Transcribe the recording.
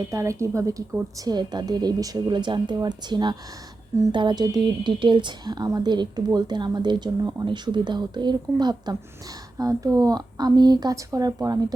তারা কীভাবে কী করছে, তাদের এই বিষয়গুলো জানতে পারছি না। তারা যদি ডিটেলস আমাদের একটু বলতেন, আমাদের জন্য অনেক সুবিধা হতো, এরকম ভাবতাম। তো আমি কাজ করার পর আমি তো।